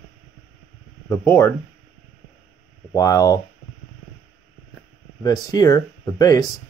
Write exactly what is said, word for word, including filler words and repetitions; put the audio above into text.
the board, while this here, the base,